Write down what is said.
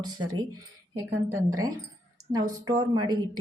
ಸರಿ. ಯಾಕಂತಂದರೆ ನಾವು ಸ್ಟೋರ್ ಮಾಡಿ.